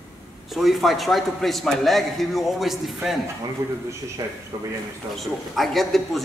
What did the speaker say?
So if I try to place my leg, he will always defend. Он будет защищать, чтобы я не ставил крючок. So I get the position.